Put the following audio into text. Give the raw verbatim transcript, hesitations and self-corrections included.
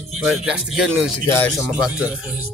But that's the good news, you guys. I'm about to.